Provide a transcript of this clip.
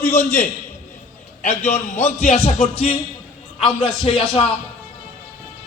হবিগঞ্জে একজন মন্ত্রী আশা করছি, আমরা সেই আশা।